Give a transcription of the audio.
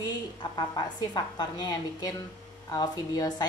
Apa-apa sih faktornya yang bikin video saya.